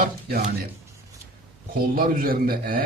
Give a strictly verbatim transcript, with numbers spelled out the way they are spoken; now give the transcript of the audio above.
Yani kollar üzerinde E.